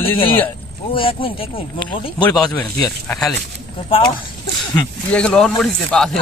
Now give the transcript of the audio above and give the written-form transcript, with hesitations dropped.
ও এক মিনিট, এক মিনিট, মোর বডি। বড়ি পাওয়া যাবে না, তুই আর খালি। পাও। তুই এক লন মরিছে পা।